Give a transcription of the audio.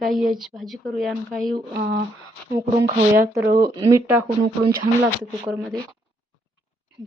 काही याची भाजी करूया आणि काही उकडून खाऊया. तर मीठ टाकून उकडून छान लागते कुकरमध्ये.